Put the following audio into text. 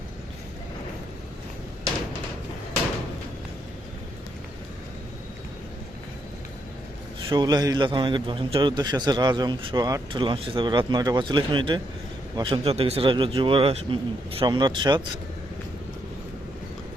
শৌলা হিজলা থানাগেট ভাসানচরের উদ্দেশ্যে আছে রাজহংস 8, লঞ্চ হিসাবে রাত 9টা 45 মিনিটে। ভাসানচর থেকে ছেড়ে আসবে যুবরাজ সম্রাট 7।